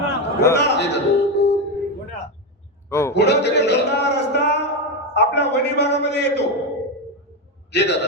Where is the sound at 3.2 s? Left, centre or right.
Left.